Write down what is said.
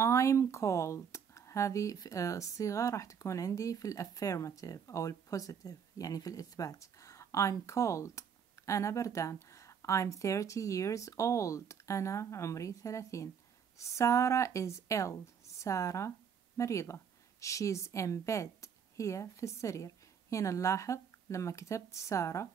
I'm cold، هذه الصيغة راح تكون عندي في ال affirmative أو ال positive، يعني في الإثبات. I'm cold، أنا بردان. I'm 30 years old، أنا عمري 30. Sarah is ill، سارة مريضة. She's in bed، هي في السرير. هنا نلاحظ لما كتبت سارة.